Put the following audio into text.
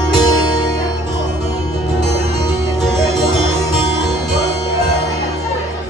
(no speech)